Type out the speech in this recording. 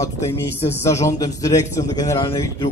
Tutaj miejsce z zarządem, z dyrekcją Generalnej Dróg.